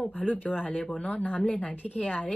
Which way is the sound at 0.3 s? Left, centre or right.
Left.